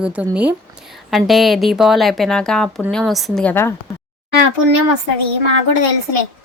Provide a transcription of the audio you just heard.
జరుగుతుంది. అంటే దీపావళి అయిపోయినాక పుణ్యం వస్తుంది కదా. పుణ్యం వస్తుంది, మాకు కూడా తెలుసులే.